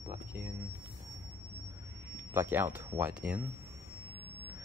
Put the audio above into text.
Black in, black out, white in.